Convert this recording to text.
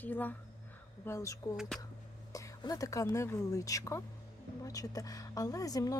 Welsh Gold. Вона така невеличка, бачите, але зі мною.